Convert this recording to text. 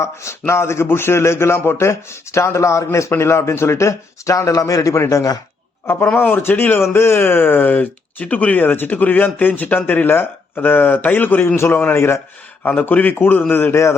நான் அதுக்கு புஷ்ஷு லெக்கெல்லாம் போட்டு ஸ்டாண்டெல்லாம் ஆர்கனைஸ் பண்ணிடலாம் அப்படின்னு சொல்லிட்டு ஸ்டாண்ட் எல்லாமே ரெடி பண்ணிட்டேங்க. அப்புறமா ஒரு செடியில் வந்து சிட்டுக்குருவி, அதை சிட்டுக்குருவியான்னு தேன் சிட்டான்னு தெரியல, அதை தையல் குருவின்னு சொல்லுவாங்கன்னு நினைக்கிறேன். அந்த குருவி கூடு இருந்தது. அதை.